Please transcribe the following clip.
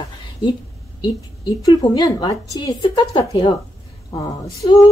잎을 보면 마치 쑥갓 같아요.